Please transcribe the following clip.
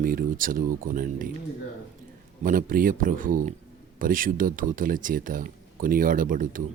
మీరు చదువుకొనండి. మన ప్రియ ప్రభు పరిశుద్ధ దూతల చేత కొనియాడబడుతూ.